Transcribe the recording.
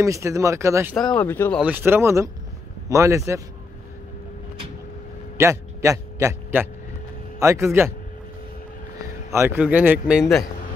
İstedim arkadaşlar ama bir türlü alıştıramadım. Maalesef. Gel gel gel gel. Aykız gel. Aykız gene ekmeğinde.